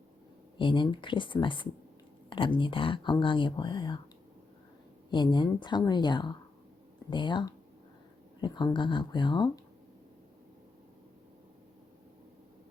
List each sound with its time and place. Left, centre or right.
0.5 s speech: centre
5.1 s speech: centre